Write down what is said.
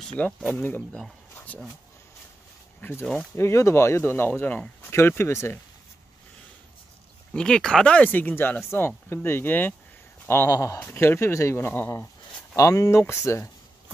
수가 없는 겁니다. 자, 그죠? 여기도 봐, 여기도 나오잖아. 결핍의 색. 이게 가다의 색인 줄 알았어. 근데 이게 결핍의 색이구나. 암녹색.